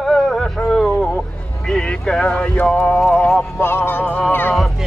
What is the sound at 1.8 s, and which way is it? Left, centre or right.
Speech, centre.